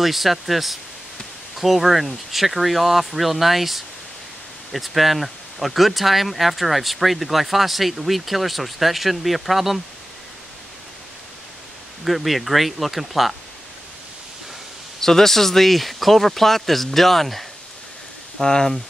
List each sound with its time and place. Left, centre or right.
0.0 s speech: centre
12.0 s speech: centre
15.0 s speech: centre
18.4 s speech: centre